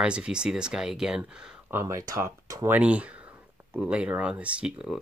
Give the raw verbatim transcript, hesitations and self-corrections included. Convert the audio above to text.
If you see this guy again on my top twenty later on this